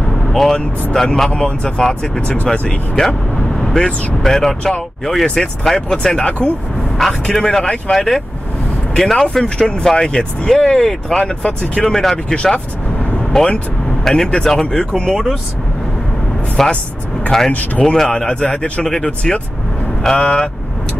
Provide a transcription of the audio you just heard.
Und dann machen wir unser Fazit, beziehungsweise ich, gell? Bis später, ciao. Jo, ihr seht 3% Akku, 8 Kilometer Reichweite. Genau 5 Stunden fahre ich jetzt. Yay, 340 Kilometer habe ich geschafft. Und er nimmt jetzt auch im Ökomodus fast keinen Strom mehr an. Also er hat jetzt schon reduziert.